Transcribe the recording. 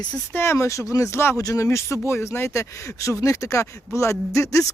Системи, щоб вони злагоджено між собою, знаєте, щоб в них така була.